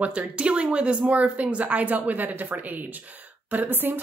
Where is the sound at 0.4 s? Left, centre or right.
Right.